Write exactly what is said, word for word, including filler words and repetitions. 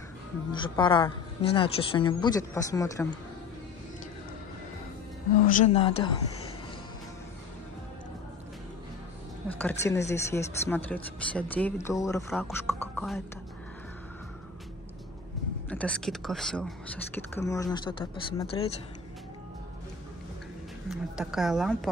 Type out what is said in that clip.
Уже пора. Не знаю, что сегодня будет, посмотрим. Но уже надо. Вот картина здесь есть, посмотрите, пятьдесят девять долларов, ракушка какая-то. Это скидка все. Со скидкой можно что-то посмотреть. Вот такая лампа.